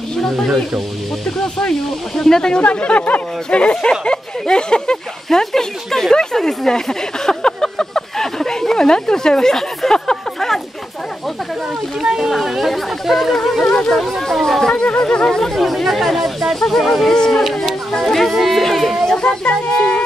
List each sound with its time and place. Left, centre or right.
1.7 s speech: centre
2.6 s speech: left; by 10.6 s centre
12.0 s speech: centre
14.8 s speech: left
15.2 s speech: centre
17.1 s speech: centre
17.4 s speech: centre
19.0 s a sound: centre